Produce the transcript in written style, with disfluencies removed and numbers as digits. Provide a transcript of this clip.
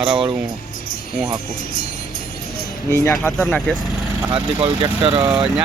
મારા વાળું હું હાકું. ને અહીંયા ખાતર નાખેશ. હાર્દિક વાળું ટ્રેક્ટર.